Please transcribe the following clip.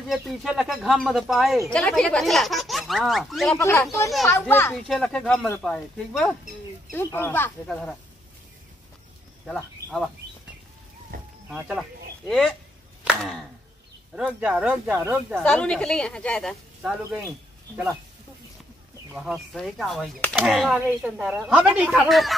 जे पीछे लखे घाम मत पाए। चला, ठीक बा, चला। हाँ। चला, पकड़ा। जे पीछे लखे घाम मत पाए, ठीक बा? हाँ, एक धरा। चला, आवा। हाँ, चला। ए, रुक जा, रुक जा, रुक जा। सालू निकली है, जाए दा। सालू गई, चला। बहुत सही काम है ये। चला, अबे, ऐसन धरा। हमें नहीं करो।